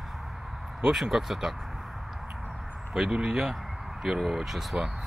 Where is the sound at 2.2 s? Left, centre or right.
Right.